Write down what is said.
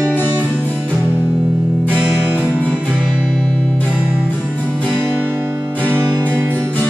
(no speech)